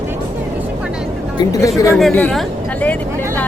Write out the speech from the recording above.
ఇంటి దగ్గరే ఉండి. లేదు, ఇప్పుడు.